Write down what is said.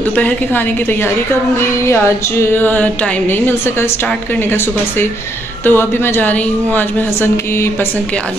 दोपहर के खाने की तैयारी करूँगी। आज टाइम नहीं मिल सका स्टार्ट करने का सुबह से, तो अभी मैं जा रही हूँ। आज मैं हसन की पसंद के आलू।